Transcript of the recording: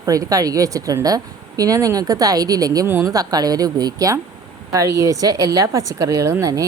Separate കഴുകി വെച്ചിട്ടുണ്ട്. പിന്നെ നിങ്ങൾക്ക് തൈരില്ലെങ്കിൽ 3 തക്കാളി വരെ ഉപയോഗിക്കാം. കഴുകി വെച്ച എല്ലാ പച്ചക്കറികളും തന്നെ.